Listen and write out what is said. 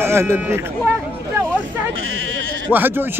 أهلا بك. 21.